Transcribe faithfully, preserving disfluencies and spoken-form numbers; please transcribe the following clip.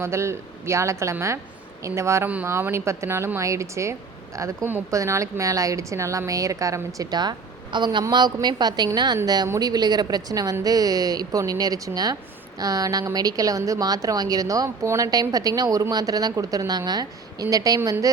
முதல் வியாழக்கிழமை. இந்த வாரம் ஆவணி பத்து நாளும் ஆயிடுச்சு. அதுக்கும் முப்பது நாளுக்கு மேலே ஆயிடுச்சு. நல்லா மேயறக்க ஆரம்பிச்சிட்டா. அவங்க அம்மாவுக்குமே பார்த்தீங்கன்னா அந்த முடி விழுகிற பிரச்சனை வந்து இப்போது நின்றுருச்சுங்க. நாங்கள் மெடிக்கலில் வந்து மாத்திரை வாங்கியிருந்தோம். போன டைம் பார்த்திங்கன்னா ஒரு மாத்திரை தான் கொடுத்துருந்தாங்க. இந்த டைம் வந்து.